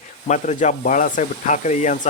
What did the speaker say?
मात्र ज्या बाळासाहेब ठाकरे यांचा